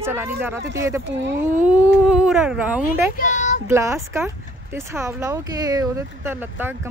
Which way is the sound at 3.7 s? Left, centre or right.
Centre.